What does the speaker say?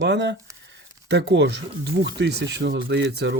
Також 2000-го, здається,